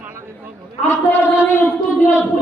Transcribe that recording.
আপনারা জানেন উত্তর দিনাজপুর।